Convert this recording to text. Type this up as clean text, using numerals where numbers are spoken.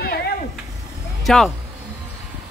Tchau.